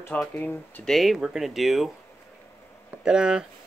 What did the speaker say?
Talking today, we're gonna do, ta-da!